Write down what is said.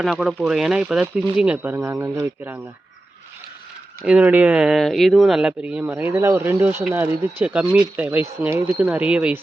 கூட போகிறோம். ஏன்னா இப்போ தான் பிஞ்சுங்க பாருங்கள், அங்கங்கே விற்கிறாங்க. இதனுடைய இதுவும் நல்லா பெரிய மரம். இதெல்லாம் ஒரு 2 வருஷம் தான் அது. இது கம்மி வயசுங்க. இதுக்கு நிறைய வயசு.